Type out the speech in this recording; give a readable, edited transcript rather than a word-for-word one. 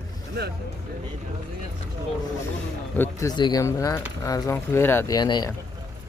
30 degan bilan arzon qilib beradi yana ham.